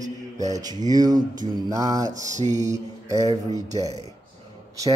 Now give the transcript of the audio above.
That you do not see every day. Check.